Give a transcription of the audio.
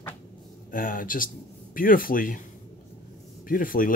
Just beautifully, beautifully